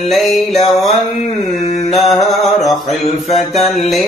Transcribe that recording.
الليل والنهار خلفة.